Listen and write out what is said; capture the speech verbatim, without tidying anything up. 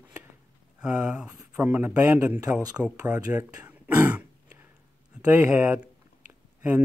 uh, from an abandoned telescope project that they had. And